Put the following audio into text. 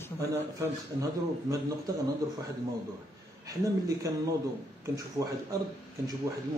أنا فهمت، نهضروا من هذه النقطة، غنهضروا في واحد الموضوع. حنا ملي كنوضوا كنشوفوا واحد الأرض، كنجيبوا واحد.